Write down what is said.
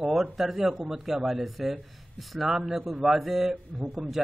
और तर्ज हुकूमत के हवाले से इस्लाम ने कोई वाज़ेह हुक्म।